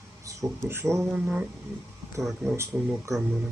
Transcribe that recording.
Сфокусовано. Так, на основну камеру.